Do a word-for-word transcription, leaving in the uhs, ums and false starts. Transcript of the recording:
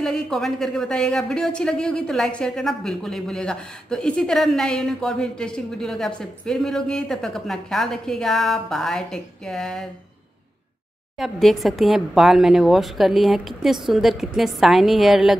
लगी कमेंट करके बताइएगा। वीडियो अच्छी लगी होगी तो लाइक शेयर करना बिल्कुल नहीं भूलिएगा। तो इसी तरह नए यूनिक और भी इंटरेस्टिंग वीडियो लेकर आपसे फिर मिलूंगी। तब तक अपना ख्याल रखिएगा। Bye, take care. आप देख सकती हैं बाल मैंने वॉश कर लिए हैं, कितने सुंदर कितने शाइनी हेयर लग।